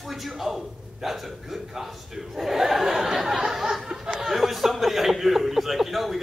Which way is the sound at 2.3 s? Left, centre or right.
Centre.